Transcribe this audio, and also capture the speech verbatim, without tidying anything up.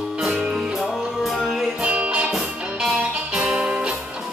Be alright.